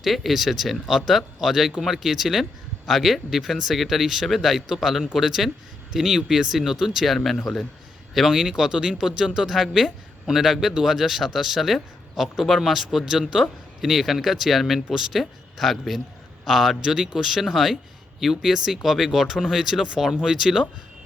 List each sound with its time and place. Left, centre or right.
0.0 s speech: centre
7.3 s speech: centre
8.3 s speech: centre
19.8 s speech: centre